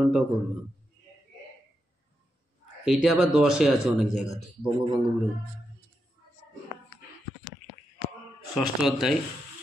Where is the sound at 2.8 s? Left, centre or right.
Centre.